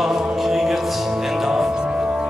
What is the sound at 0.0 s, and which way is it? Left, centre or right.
Music, centre.